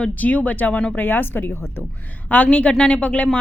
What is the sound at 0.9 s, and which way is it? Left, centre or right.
Speech, left.